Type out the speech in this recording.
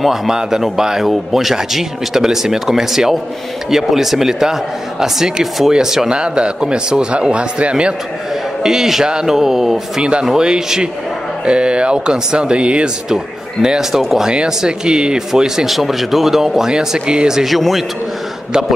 Mão armada no bairro Bom Jardim, no estabelecimento comercial, e a Polícia Militar, assim que foi acionada, começou o rastreamento e já no fim da noite, alcançando aí êxito nesta ocorrência, que foi, sem sombra de dúvida, uma ocorrência que exigiu muito da Polícia.